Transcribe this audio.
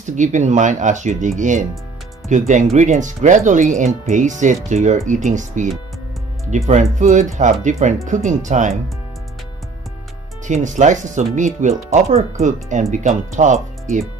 To keep in mind as you dig in. Cook the ingredients gradually and pace it to your eating speed. Different food have different cooking time. Thin slices of meat will overcook and become tough if